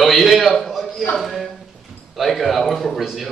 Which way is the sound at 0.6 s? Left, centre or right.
Centre.